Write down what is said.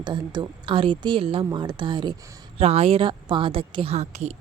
ಆ ರೀತಿ ಎಲ್ಲ ಮಾಡ್ತಾಯಿರಿ. ರಾಯರ ಪಾದಕ್ಕೆ ಹಾಕಿ.